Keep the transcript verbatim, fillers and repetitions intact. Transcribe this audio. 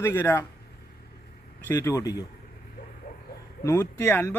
Gram sheet കൂട്ടിക്കോ. നൂറ്റി അൻപത്.